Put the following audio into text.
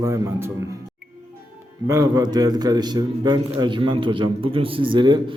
Allah'a emanet olun. Merhaba değerli kardeşlerim, ben Ercüment Hocam. Bugün sizlere